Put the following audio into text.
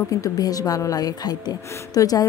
কিন্তু বেশ ভালো লাগে খাইতে। তো যাই।